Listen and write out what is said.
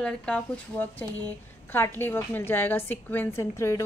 Colour का कुछ work चाहिए, खाटली वर्क मिल जाएगा, sequence and thread.